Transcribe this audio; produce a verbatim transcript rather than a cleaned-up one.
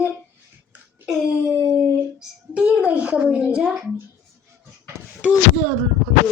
Ee, bir dakika boyunca buzdolabına koyuyoruz.